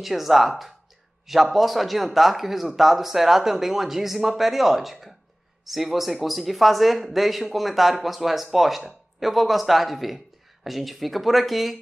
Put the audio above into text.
Exato. Já posso adiantar que o resultado será também uma dízima periódica. Se você conseguir fazer, deixe um comentário com a sua resposta. Eu vou gostar de ver. A gente fica por aqui.